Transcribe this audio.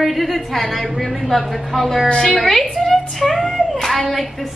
Rated a 10. I really love the color. She rates it a 10. I like the